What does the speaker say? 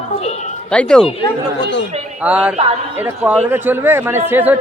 তাই তো? আর এটা কবে থেকে চলবে, মানে শেষ হচ্ছে?